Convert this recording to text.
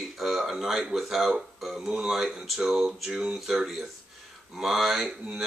A night without moonlight until June 30th. My